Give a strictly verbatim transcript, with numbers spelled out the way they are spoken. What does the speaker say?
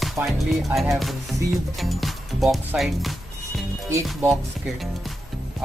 Finally, I have received Boxite eight box kit.